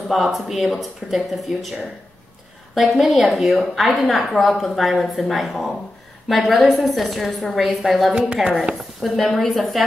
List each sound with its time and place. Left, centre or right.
0.1 s a woman's voice: centre
2.7 s a woman's voice: centre
8.1 s speech: centre
8.7 s a woman's voice: centre